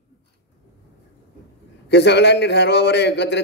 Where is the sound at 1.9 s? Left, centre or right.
Left.